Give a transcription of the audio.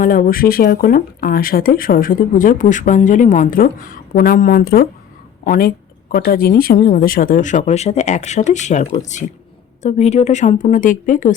অবশ্যই শেয়ার করলাম। আর সাথে সরস্বতী পূজার পুষ্পাঞ্জলি মন্ত্র, প্রণাম মন্ত্র, অনেক কটা জিনিস আমি তোমাদের সাথে সকলের সাথে একসাথে শেয়ার করছি। তো ভিডিওটা সম্পূর্ণ দেখবে, কেউ।